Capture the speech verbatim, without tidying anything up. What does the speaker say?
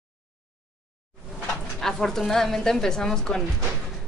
Afortunadamente empezamos con,